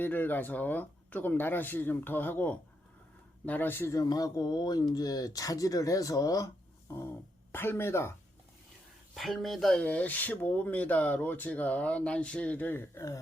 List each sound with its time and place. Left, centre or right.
0.0 s speech: left
3.9 s speech: left
6.9 s speech: left
9.1 s speech: centre
9.8 s speech: left